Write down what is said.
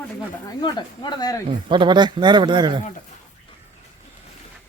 ഇങ്ങോട്ട് ഇങ്ങോട്ട് ഇങ്ങോട്ട് നേരെ. പോട്ടെ പോട്ടെ, നേരെ പോട്ടെ, നേരെ പോട്ടെ. ഇങ്ങോട്ട്.